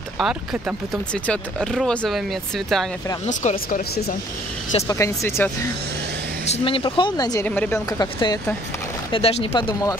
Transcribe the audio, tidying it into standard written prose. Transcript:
Арка там потом цветет розовыми цветами прям. Ну, скоро-скоро в сезон. Сейчас пока не цветет. Что-то мы не про холод надели, мы ребенка как-то это... Я даже не подумала.